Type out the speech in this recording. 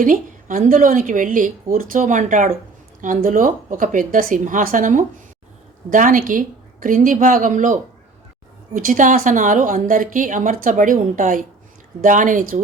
అందులోనికి వెళ్ళి కూర్చోమంటాడు. అందులో ఒక పెద్ద సింహాసనము, దానికి క్రింది భాగంలో ఉచితాసనాలు అందరికీ అమర్చబడి ఉంటాయి. దానిని.